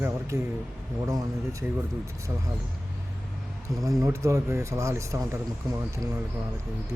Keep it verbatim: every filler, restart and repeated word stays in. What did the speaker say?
ఎవరికి ఇవ్వడం అనేది చేయకూడదు ఉచిత సలహాలు. కొంతమంది నోటితో సలహాలు ఇస్తూ ఉంటారు ముక్కు మొహం తెలియని వాళ్ళకి వాళ్ళకి.